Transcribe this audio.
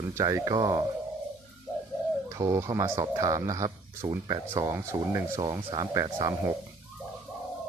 นใจก็ โทรเข้ามาสอบถามนะครับ 0820123836